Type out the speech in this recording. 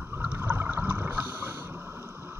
(no speech)